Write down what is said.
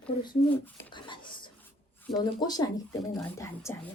버릇이는 가만히 있어. 너는 꽃이 아니기 때문에 너한테 앉지 않을.